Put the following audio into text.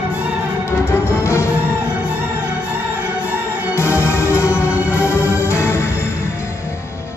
(no speech)